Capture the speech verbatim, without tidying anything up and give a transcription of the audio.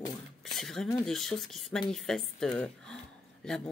C'est vraiment des choses qui se manifestent. Euh, l'abondance.